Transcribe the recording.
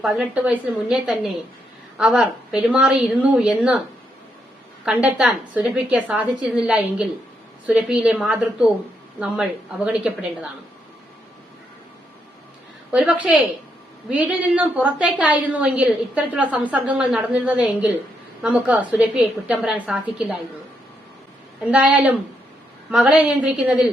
18 വയസ്സിന് മുന്നേ തന്നെ അവർ പെരുമാറിയിരുന്നു എന്ന് കണ്ടെത്താൻ സുരഭിക്ക് സാധിച്ചിരുന്നില്ല എങ്കിൽ സുരഭിയിലെ മാതൃത്വവും നമ്മൾ അവഗണിക്കപ്പെടേണ്ടതാണ്. ഒരുപക്ഷെ വീട്ടിൽ നിന്നും പുറത്തേക്കായിരുന്നുവെങ്കിൽ ഇത്തരത്തിലുള്ള സംസർഗങ്ങൾ നടന്നിരുന്നത് എങ്കിൽ നമുക്ക് സുരഭിയെ കുറ്റം പറയാൻ സാധിക്കില്ലായിരുന്നു. എന്തായാലും മകളെ നിയന്ത്രിക്കുന്നതിൽ.